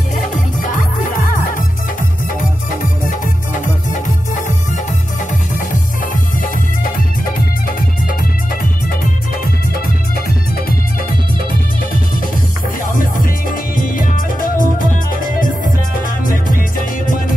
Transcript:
हाँ बस।